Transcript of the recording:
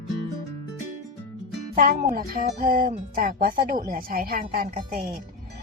สร้างมูลค่าเพิ่มจากวัสดุเหลือใช้ทางการเกษตร